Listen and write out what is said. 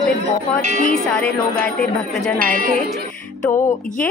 पे बहुत ही सारे लोग आए थे, भक्तजन आए थे। तो ये